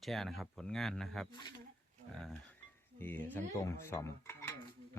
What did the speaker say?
แชร์นะครับ ผลงานนะครับ ที่ช่างโต้งซ่อม